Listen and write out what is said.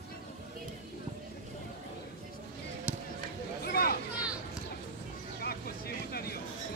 Prva! Kako si udario?